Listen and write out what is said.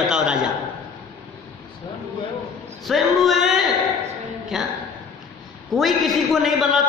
बताओ राजा? स्वयंभू है क्या? कोई किसी को नहीं बनाता।